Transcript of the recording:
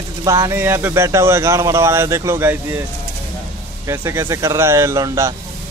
बहाने यहाँ पे बैठा हुआ है, गान मरवा रहा है। देख लो गाइस ये कैसे कैसे कर रहा है लौंडा।